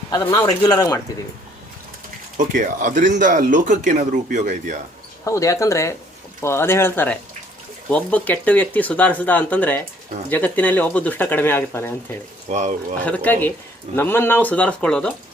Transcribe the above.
ಆದ್ರೆ ನಾವು ರೆಗ್ಯುಲರ್ ಆಗಿ ಮಾಡ್ತಿದ್ದೀವಿ. ಓಕೆ, ಅದರಿಂದ ಲೋಕಕ್ಕೆ ಏನಾದರೂ ಉಪಯೋಗ ಇದೆಯಾ? ಹೌದು, ಯಾಕಂದರೆ ಅದೇ ಹೇಳ್ತಾರೆ, ಒಬ್ಬ ಕೆಟ್ಟ ವ್ಯಕ್ತಿ ಸುಧಾರಿಸಿದ ಅಂತಂದರೆ ಜಗತ್ತಿನಲ್ಲಿ ಒಬ್ಬ ದುಷ್ಟ ಕಡಿಮೆ ಆಗ್ತಾನೆ ಅಂತ ಹೇಳಿ. Wow wow. ಅದಕ್ಕಾಗಿ ನಮ್ಮನ್ನು ನಾವು ಸುಧಾರಿಸ್ಕೊಳ್ಳೋದು.